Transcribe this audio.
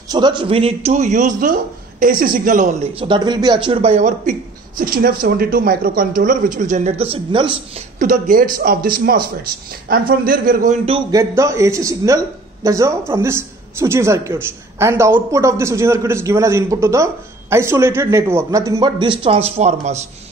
So that we need to use the AC signal only. So that will be achieved by our PIC16F72 microcontroller, which will generate the signals to the gates of this MOSFETs. And from there we are going to get the AC signal, that's from this switching circuits. And the output of the switching circuit is given as input to the isolated network, nothing but these transformers.